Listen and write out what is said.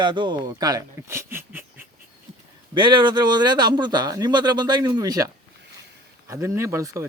ಅದು ಕಾಳೆ. ಬೇರೆಯವ್ರ ಹತ್ರ ಹೋದರೆ ಅದು ಅಮೃತ, ನಿಮ್ಮ ಹತ್ರ ಬಂದಾಗ ನಿಮ್ಗೆ ವಿಷ. ಅದನ್ನೇ ಬಳಸ್ಕೋಬೇಕು.